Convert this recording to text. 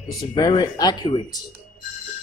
It's very accurate.